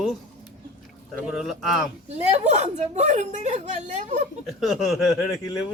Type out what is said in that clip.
তারপরে হলো আম। লেবু আনছে বলুন দেখে কয় লেবু। এটা কি লেবু?